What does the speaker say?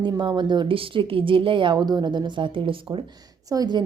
ನಿಮ್ಮ ಒಂದು ಡಿಸ್ಟ್ರಿಕ್, ಈ ಜಿಲ್ಲೆ ಯಾವುದು ಅನ್ನೋದನ್ನು ಸಹ ತಿಳಿಸ್ಕೊಡಿ. ಸೊ ಇದರಿಂದ.